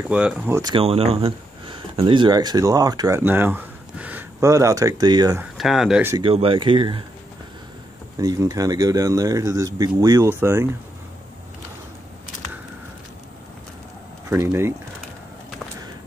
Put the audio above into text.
What's going on. And these are actually locked right now. But I'll take the time to actually go back here. And you can kind of go down there to this big wheel thing. Pretty neat.